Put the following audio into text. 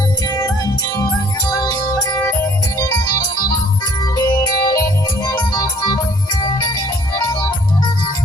(no speech)